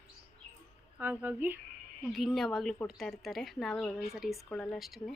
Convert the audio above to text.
ಹಾಗಾಗಿ ಗಿಣ್ಣು ಯಾವಾಗಲೂ ಕೊಡ್ತಾ ಇರ್ತಾರೆ, ನಾವೇ ಒಂದೊಂದು ಸರಿ ಇಸ್ಕೊಳ್ಳಲ್ಲ ಅಷ್ಟೇ.